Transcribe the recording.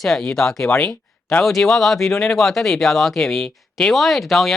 ချက်ရေးသားခဲ့ပါတယ်။ဒါကိုဒေဝကဗီဒီယိုနဲ့တကွသက်သေပြသွားခဲ့ပြီးဒေဝရဲ့တတောင်ရ